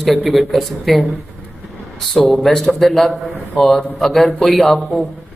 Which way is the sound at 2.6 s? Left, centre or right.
Centre.